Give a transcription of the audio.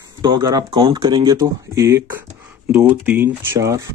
तो अगर आप काउंट करेंगे तो 1 2 3 4।